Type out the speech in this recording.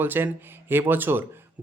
বলছেন এবছর।